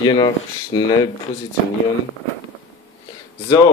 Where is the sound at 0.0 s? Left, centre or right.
Centre.